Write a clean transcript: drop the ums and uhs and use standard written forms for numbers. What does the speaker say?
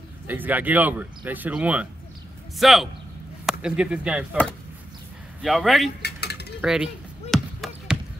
They just gotta get over it. They should have won. So, let's get this game started. Y'all ready? Ready.